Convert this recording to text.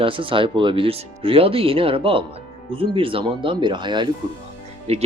Mirasa sahip olabilirsiniz. Rüyada yeni araba almak, uzun bir zamandan beri hayali kurulan ve